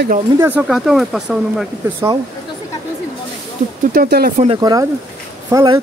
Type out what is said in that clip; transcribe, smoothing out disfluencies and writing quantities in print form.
Legal. Me dê seu cartão, vai passar o número aqui, pessoal. Eu tô sem cartãozinho no momento. Tu tem o telefone decorado? Fala aí.